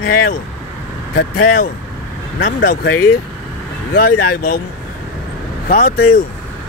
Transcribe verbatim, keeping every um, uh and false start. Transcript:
Heo, thịt heo, nấm đầu khỉ, gây đầy bụng, khó tiêu.